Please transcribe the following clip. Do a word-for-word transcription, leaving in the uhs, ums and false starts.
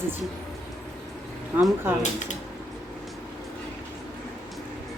আম খাওয়া হচ্ছে।